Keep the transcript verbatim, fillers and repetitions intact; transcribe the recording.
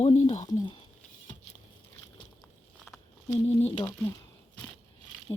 นี่ดอกหนึ่ง นี่นี่นี่ดอกหนึ่ง